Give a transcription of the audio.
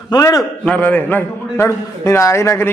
నువ్వు నడు, నడు, అరే నడు నడు. నేను అయినాక.